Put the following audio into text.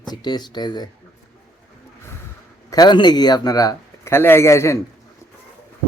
Test এই যে খাবেন নাকি আপনারা? খেলে আগে আসেন।